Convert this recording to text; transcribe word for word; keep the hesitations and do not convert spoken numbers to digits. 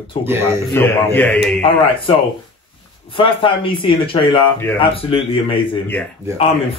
Yeah, yeah, Talk about the film. aren't we? Yeah, yeah, yeah, yeah. All right, so first time me seeing the trailer, Yeah. absolutely amazing. Yeah. Yeah. I'm in.